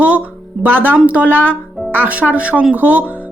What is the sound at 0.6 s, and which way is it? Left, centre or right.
Speech, right.